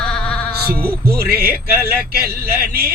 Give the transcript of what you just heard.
సూపురేఖలకెల్లని.